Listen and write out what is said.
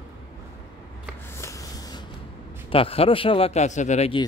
Так, хорошая локация, дорогие